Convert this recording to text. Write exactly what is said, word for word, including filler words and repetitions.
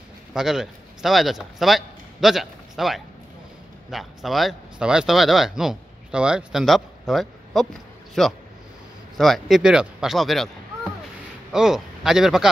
Покажи. Вставай, Дотя, вставай. Дотя, вставай. Да, вставай, вставай, вставай, давай. Ну, вставай, stand up, давай. Оп, все. Вставай. И вперед. Пошла вперед. О, а теперь пока.